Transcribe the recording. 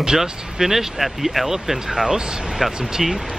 Just finished at the Elephant House, got some tea.